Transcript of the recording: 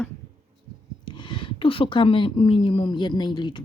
Tu szukamy minimum jednej liczby.